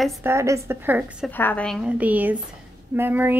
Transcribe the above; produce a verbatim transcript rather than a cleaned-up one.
That is the perks of having these memory.